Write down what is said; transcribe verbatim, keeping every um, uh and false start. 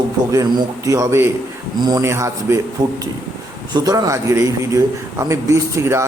ভোগের মুক্তি হবে, মনে হাসবে ফুর্তি। সুতরাং আজকের এই ভিডিওয়ে আমি বৃশ্চিক রাশি।